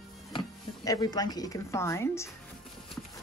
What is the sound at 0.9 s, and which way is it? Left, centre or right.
A woman's voice, centre.